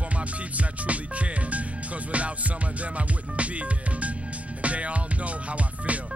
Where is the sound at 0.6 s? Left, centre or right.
Right.